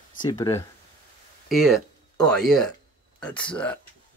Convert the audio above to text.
See a bit of air. Oh yeah, it's.